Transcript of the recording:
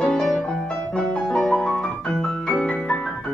(no speech)